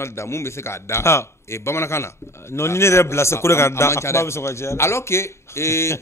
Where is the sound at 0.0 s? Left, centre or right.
Left.